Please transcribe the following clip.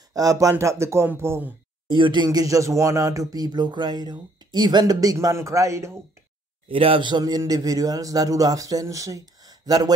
Up on top the compound. You think it's just one or two people who cried out? Even the big man cried out. It have some individuals that would often say that when